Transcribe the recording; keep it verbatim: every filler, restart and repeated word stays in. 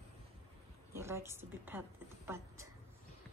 He likes to be pet at the butt.